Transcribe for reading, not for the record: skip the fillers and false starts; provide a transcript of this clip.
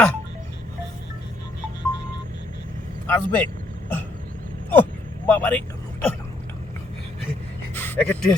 আসবে। ও বাবারে। একে।